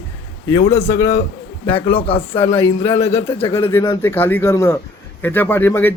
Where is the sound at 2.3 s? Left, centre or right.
Centre.